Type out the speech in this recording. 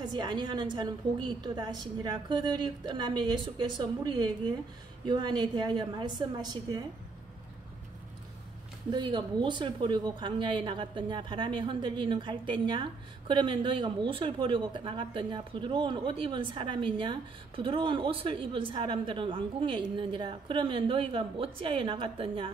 하지 아니하는 자는 복이 있도다 하시니라. 그들이 떠나매 예수께서 무리에게 요한에 대하여 말씀하시되 너희가 무엇을 보려고 광야에 나갔더냐? 바람에 흔들리는 갈대냐? 그러면 너희가 무엇을 보려고 나갔더냐? 부드러운 옷 입은 사람이냐? 부드러운 옷을 입은 사람들은 왕궁에 있느니라. 그러면 너희가 어찌하여 나갔더냐?